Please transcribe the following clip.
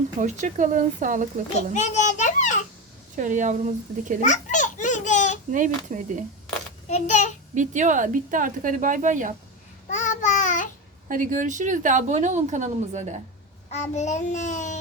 Hoşça kalın, sağlıklı kalın. Bitmedi değil mi? Şöyle yavrumuzu dikelim. Bak bitmedi. Ne bitmedi? Hadi. Bitiyor, bitti artık. Hadi bay bay yap. Bye bye. Hadi görüşürüz de abone olun kanalımıza de. Abone.